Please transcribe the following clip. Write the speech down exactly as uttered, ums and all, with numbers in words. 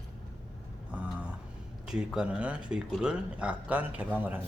어, 주입관을 주입구를 약간 개방을 한.